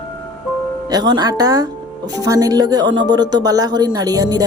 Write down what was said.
এখন আটা পানির লগে অনবরত বালা করে নাড়িয়া নিরা।